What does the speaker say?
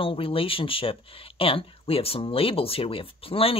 Relationship. And we have some labels here. We have plenty.